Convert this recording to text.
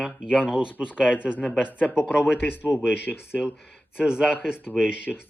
Янгол спускається з небес. Це покровительство вищих сил, це захист вищих.